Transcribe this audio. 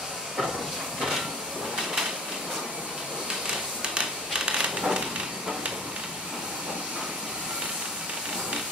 (no speech)